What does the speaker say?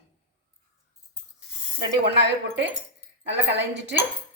ரெண்டையும் ஒன்றாவே போட்டு நல்லா கலைஞ்சிட்டு.